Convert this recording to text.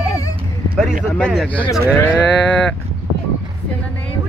But it's okay. Amannya. Yeah.